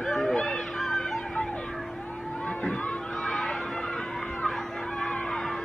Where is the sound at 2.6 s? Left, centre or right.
Left.